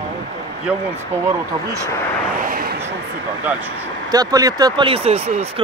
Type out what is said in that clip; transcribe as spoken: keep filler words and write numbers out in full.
Я вон с поворота вышел и пришел сюда. Дальше что? Ты от, поли... ты от полиции с- скрываешься.